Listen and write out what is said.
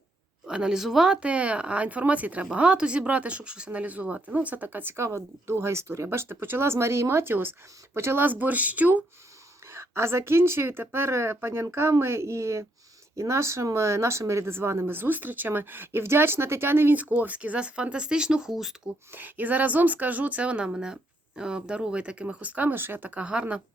аналізувати, а інформації треба багато зібрати, щоб щось аналізувати. Ну, це така цікава довга історія. Бачите, почала з Марії Матіос, почала з борщу, а закінчую тепер панянками і нашими різдвяними зустрічами. І вдячна Тетяні Вінськовській за фантастичну хустку. І заразом скажу, це вона мене обдаровує такими хустками, що я така гарна.